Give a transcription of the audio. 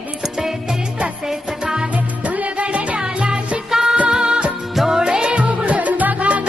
दिसते ते तसेच काय उलगडण्याला शिका, डोळे उघडून बघा.